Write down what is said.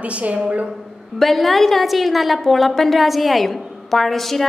അതിശയമുള്ളൂ. ബല്ലാരി രാജയിൽ നല്ല പൊളപ്പൻ രാജയായും പഴശ്ശിരാജ.